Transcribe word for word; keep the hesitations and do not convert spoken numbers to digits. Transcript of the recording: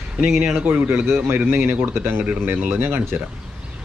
ഇനി എങ്ങനെയാണ് കോഴിക്കുട്ടികൾക്ക് മരുന്ന് എങ്ങനെ കൊടുത്തിട്ട് അങ്ങോട്ട് ഇടേണ്ടതെന്നുള്ളത് ഞാൻ കാണിച്ചു തരാം.